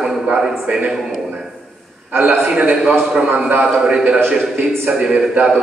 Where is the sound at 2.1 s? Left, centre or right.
Right.